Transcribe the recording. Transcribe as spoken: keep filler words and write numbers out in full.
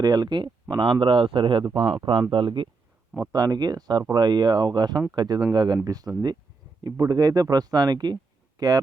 ఏరియాలకి, మన ఆంధ్ర సరిహద్దు ప్రాంతాలకి మొత్తానికి సరఫరా అయ్యే అవకాశం ఖచ్చితంగా కనిపిస్తుంది. ఇప్పటికైతే ప్రస్తుతానికి కేరళ.